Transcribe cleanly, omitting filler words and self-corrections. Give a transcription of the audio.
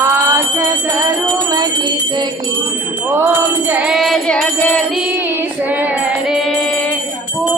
आस करूँ मैं किसकी, ओम जय जगदीश हरे।